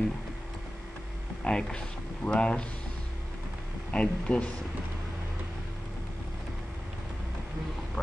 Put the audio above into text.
Express Edition.